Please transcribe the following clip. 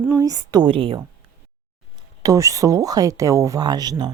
Історію. Тож слухайте уважно.